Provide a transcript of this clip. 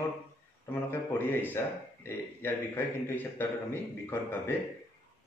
তোমালোকে পঢ়ি আহিছা ইয়াৰ বিষয়ে, কিন্তু এই চেপ্টাৰটোত আমি বিশদভাৱে।